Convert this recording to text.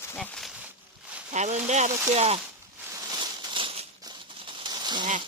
นะ ถ้าเบิ่งเด้อ บ่เชื่อ นะ